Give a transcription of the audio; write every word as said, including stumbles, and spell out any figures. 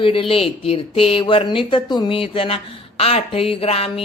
विडले तीर्थे वर्णित तुम्हीच ना. आठही ग्रामी.